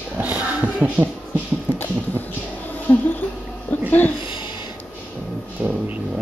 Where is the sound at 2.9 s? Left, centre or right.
Left.